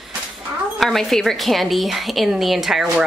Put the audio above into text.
are my favorite candy in the entire world.